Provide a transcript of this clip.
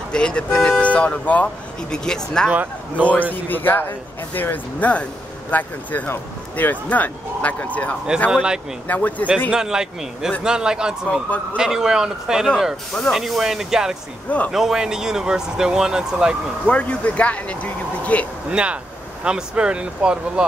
The independent bestowed of all. He begets not, nor is he begotten, and there is none like unto him. There is none like unto him. There's none like me. Now what this means? There's none like me. There's none like unto me. Anywhere on the planet Earth. Anywhere in the galaxy. Look. Nowhere in the universe is there one unto like me. Were you begotten and do you beget? Nah. I'm a spirit in the part of Allah.